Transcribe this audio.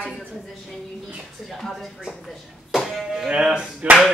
Position unique to the other three positions. Yes, good.